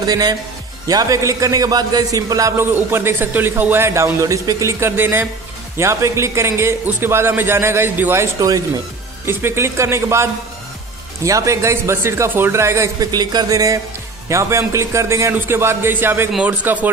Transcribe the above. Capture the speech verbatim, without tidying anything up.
देना है। यहाँ पे क्लिक करने के बाद गाइस सिंपल आप लोग ऊपर देख सकते हो लिखा हुआ है डाउनलोड, इस पे क्लिक कर देना है। यहाँ पे क्लिक करेंगे, उसके बाद हमें जाना है guys device storage में। इस पे क्लिक करने के बाद यहाँ पे गाइस बसीट का फोल्डर आएगा, इस पे क्लिक कर देना है। यहाँ पे हम क्लिक कर देंगे एंड उसके बाद गाइस यहाँ पे एक मोड्स का फोल्डर।